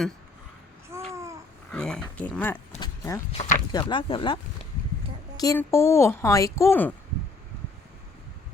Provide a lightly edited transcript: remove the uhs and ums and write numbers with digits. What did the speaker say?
เนี่ยเก่งมากนะเกือบแล้วเกือบแล้ว กินปูหอยกุ้ง